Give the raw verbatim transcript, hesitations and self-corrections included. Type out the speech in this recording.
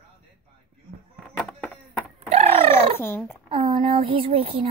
Here you go, King. Oh no, he's waking up.